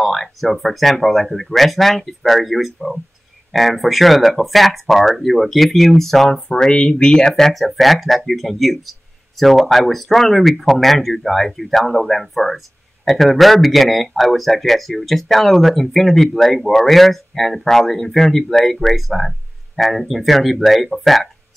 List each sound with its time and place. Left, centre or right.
0.0 s speech: centre
6.5 s speech: centre
7.5 s speech: centre